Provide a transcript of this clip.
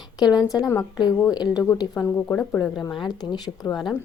ಕೆಲವೊಂದು ಸಲ ಮಕ್ಕಳಿಗೂ ಎಲ್ರಿಗೂ ಟಿಫನ್ಗೂ ಕೂಡ ಪುಳಿಯೋಗರೆ ಮಾಡ್ತೀನಿ ಶುಕ್ರವಾರ.